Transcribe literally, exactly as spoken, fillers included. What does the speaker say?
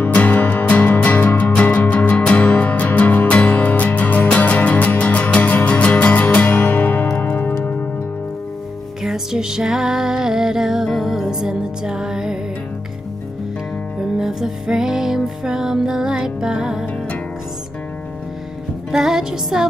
Cast your shadows in the dark. Remove the frame from the light box. Let yourself